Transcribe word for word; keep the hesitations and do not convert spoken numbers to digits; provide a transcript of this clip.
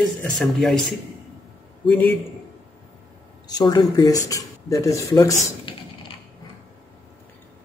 Is S M D I C. We need soldering paste, that is flux.